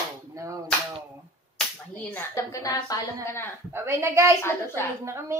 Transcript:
No, no. Mahina. Alam ka na, paalam ka na. Bye-bye na guys. Talo siya. Matutulog na kami.